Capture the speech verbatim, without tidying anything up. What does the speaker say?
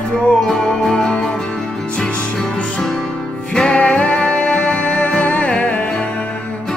To dziś już wiem.